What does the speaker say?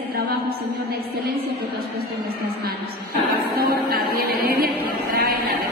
Trabajo, Señor, de excelencia que tú has puesto en nuestras manos. Pastor Gabriel Heredia, quien trae la